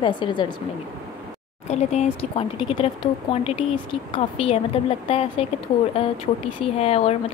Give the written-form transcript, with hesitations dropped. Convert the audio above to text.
वैसे रिजल्ट्स मिलेंगे। कर लेते हैं इसकी क्वांटिटी की तरफ। तो क्वांटिटी इसकी काफ़ी है, मतलब लगता है ऐसे कि थोड़ा छोटी सी है और मतलब।